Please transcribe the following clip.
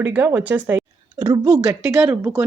పొడిగా వచ్చేస్తాయి. రుబ్బు గట్టిగా రుబ్బుకొని.